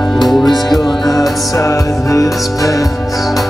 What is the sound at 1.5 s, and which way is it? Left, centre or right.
Music, left.